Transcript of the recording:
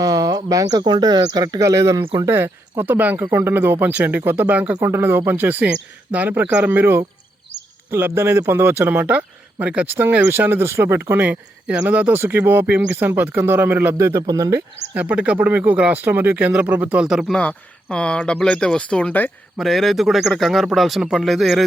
Bank account కరెక్ట్గా లేదని అనుకుంటే కొత్త బ్యాంక్ అకౌంట్ అనేది ఓపెన్ చేయండి. కొత్త బ్యాంక్ అకౌంట్ అనేది ఓపెన్ చేసి దాని ప్రకారం మీరు లబ్ధి అనేది పొందవచ్చు అనమాట. మరి ఖచ్చితంగా ఈ విషయాన్ని దృష్టిలో పెట్టుకొని ఈ అన్నదాత సుఖీభవ పిఎం కిసాన్ పథకం ద్వారా మీరు లబ్ధి అయితే పొందండి. ఎప్పటికప్పుడు మీకు రాష్ట్ర మరియు కేంద్ర ప్రభుత్వాల తరపున డబ్బులు అయితే వస్తూ ఉంటాయి. మరి ఏ రైతు కూడా ఇక్కడ కంగారు పడాల్సిన పని లేదు. ఏ రైతు.